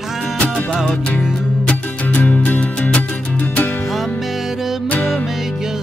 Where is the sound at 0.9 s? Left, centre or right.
Left.